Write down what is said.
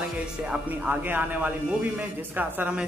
इसे अपनी आगे आने वाली मूवी में, जिसका असर हमें।